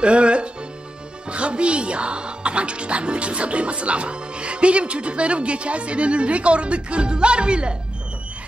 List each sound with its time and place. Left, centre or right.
0.0 s speech: right